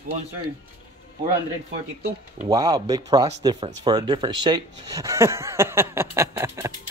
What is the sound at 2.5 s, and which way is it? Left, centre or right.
Speech, centre.